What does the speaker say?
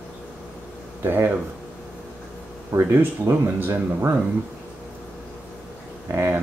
To have reduced lumens in the room and